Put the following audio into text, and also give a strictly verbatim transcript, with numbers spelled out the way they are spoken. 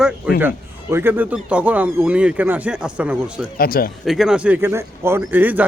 ওইটা ওইখানে তো তখন আম- উনি এখানে আসে আস্তানা করছে। আচ্ছা। এখানে আসে, এখানে পর- এই।